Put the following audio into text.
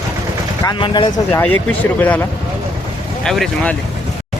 कान मंडळाचाच आहे हा, 2100 रुपये झाला. ॲव्हरेज माल आहे.